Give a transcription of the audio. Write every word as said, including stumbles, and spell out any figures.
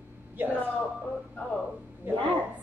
Yes. No. Oh, oh. Yes.